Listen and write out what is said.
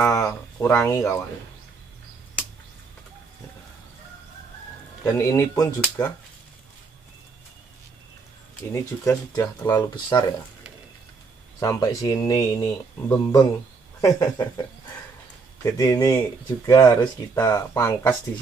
Kurangi kawan. Dan ini pun juga, ini juga sudah terlalu besar ya, sampai sini ini bembeng. Jadi ini juga harus kita pangkas di